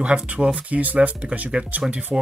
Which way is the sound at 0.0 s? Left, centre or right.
Right.